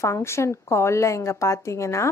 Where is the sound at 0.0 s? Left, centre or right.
Left.